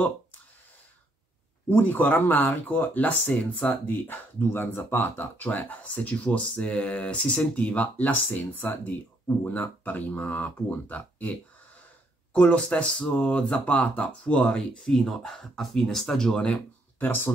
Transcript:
Unico rammarico, l'assenza di Duvan Zapata, cioè se ci fosse, si sentiva l'assenza di una prima punta, e con lo stesso Zapata fuori fino a fine stagione,